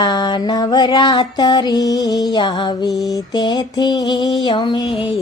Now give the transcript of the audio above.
નવરાત્રી આવી તેથી અમે.